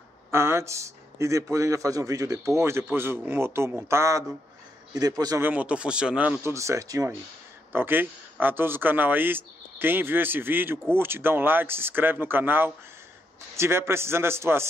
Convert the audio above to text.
Antes e depois a gente vai fazer um vídeo depois o motor montado. E depois vocês vão ver o motor funcionando, tudo certinho aí. Tá ok? A todos do canal aí, quem viu esse vídeo, curte, dá um like, se inscreve no canal. Se tiver precisando da situação,